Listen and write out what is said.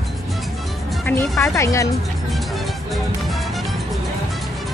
อันนี้ป้าจ่ายเงิน